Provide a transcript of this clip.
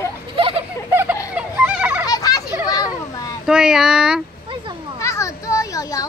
他喜欢我们。对呀。为什么？他耳朵有摇。